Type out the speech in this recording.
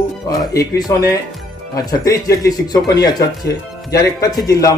2136 જેટલી શિક્ષકોની અછત છે, જ્યારે કચ્છ જિલ્લામાં.